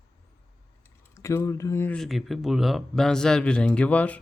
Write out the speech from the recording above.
Gördüğünüz gibi burada benzer bir rengi var.